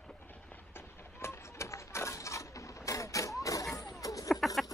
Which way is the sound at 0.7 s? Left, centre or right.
Left.